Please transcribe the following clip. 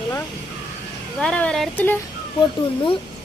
வேறு வேறு இடத்துல போட்டு விடணும்.